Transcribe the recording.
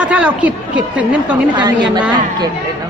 ถ้าเราขีดถึงนี่ตรงนี้มันจะเนียนนะ เก็บเลยเนาะ